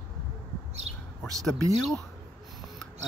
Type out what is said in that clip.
Or Stabile.